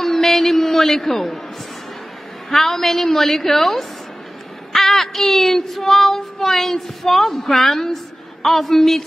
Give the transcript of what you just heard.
Many molecules? How many molecules are in 12.4 grams of